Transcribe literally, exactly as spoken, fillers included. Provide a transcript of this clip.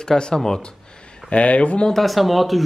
Ficar essa moto. É, eu vou montar essa moto.